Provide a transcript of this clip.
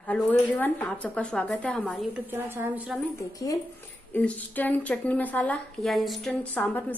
Hello everyone, आप सबका स्वागत है हमारे यूट्यूब चैनल छाया मिश्रा में। देखिए, इंस्टेंट चटनी मसाला या इंस्टेंट सांभर।